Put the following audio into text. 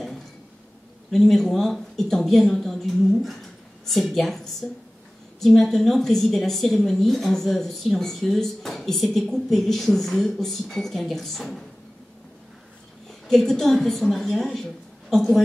Le numéro 1 étant bien entendu nous, cette garce, qui maintenant présidait la cérémonie en veuve silencieuse et s'était coupé les cheveux aussi courts qu'un garçon. Quelque temps après son mariage, encouragé